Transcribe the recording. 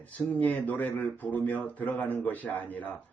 승리의 노래를 부르며 들어가는 것이 아니라.